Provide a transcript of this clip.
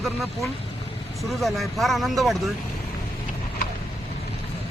पूल सुरू झाला आहे. फार आनंद वाटतोय.